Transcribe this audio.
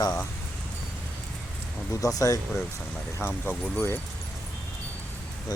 दुधाचा एक प्रयोग सांगणार आहे. हा आमचा गोलू आहे. तर.